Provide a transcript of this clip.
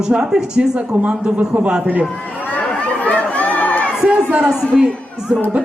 Вожатих чи за команду вихователів. Це зараз ви зробите.